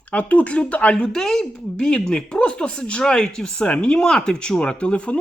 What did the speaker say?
А тут людей бідних просто саджають і все. Мені мати вчора телефонувала.